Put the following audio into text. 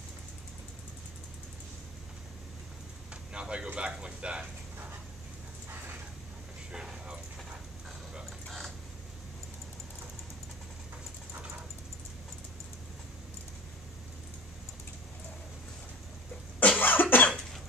Now if I go back and look at that, I should have my values.